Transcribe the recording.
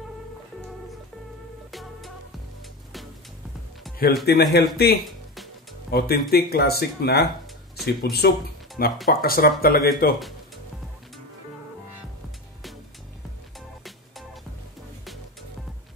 Healthy na healthy. Authentic classic na seafood soup. Napakasarap talaga ito.